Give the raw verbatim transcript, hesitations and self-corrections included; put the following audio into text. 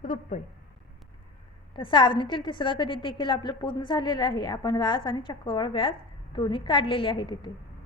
रुपये. तर सारणीतील तिसरं गणित देखील आपलं पूर्ण झालेलं आहे. आपण रास आणि चक्रवाढ व्याज दोन्ही काढलेले आहे तिथे.